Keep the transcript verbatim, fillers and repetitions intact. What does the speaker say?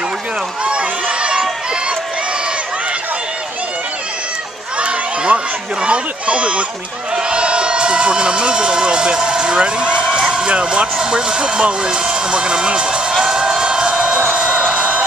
Here we go. Watch, you gonna hold it? Hold it with me. Because we're gonna move it a little bit. You ready? You gotta watch where the football is, and we're gonna move it.